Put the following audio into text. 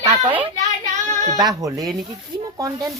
কৰে কিবা হ'লেই নেকি, কিনো কণ্টেণ্ট।